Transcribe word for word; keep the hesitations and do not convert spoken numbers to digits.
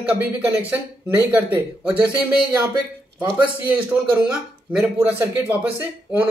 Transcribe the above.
कभी भी कनेक्शन नहीं करते। और जैसे ही मैं यहाँ पे वापस ये इंस्टॉल करूंगा, मेरा पूरा सर्किट वापस से ऑन।